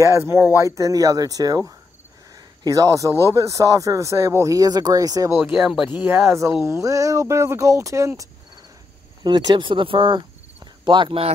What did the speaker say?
He has more white than the other two. He's also a little bit softer of a sable. He is a gray sable again, but he has a little bit of the gold tint in the tips of the fur. Black mask.